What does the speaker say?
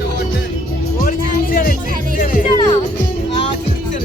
ചിരിച്ചാണോ?